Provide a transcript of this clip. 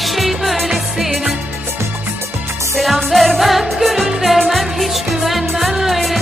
Şey böylesine. Selam vermem, gönül vermem, hiç güvenmem öyle.